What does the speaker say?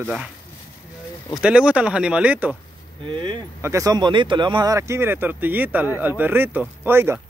¿Verdad? ¿Usted le gustan los animalitos? Sí. ¿A que son bonitos? Le vamos a dar aquí, mire, tortillita al perrito. Oiga.